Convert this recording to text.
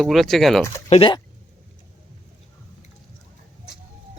ঘুরাচ্ছে কেন? ওই দেখ।